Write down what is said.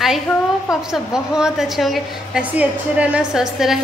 I hope आप सब बहुत अच्छे होंगे। ऐसे ही अच्छे रहना, स्वस्थ रहना।